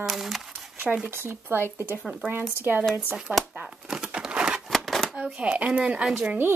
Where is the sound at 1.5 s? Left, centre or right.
Right.